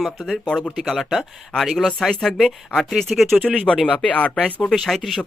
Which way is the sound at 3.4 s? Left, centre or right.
Left.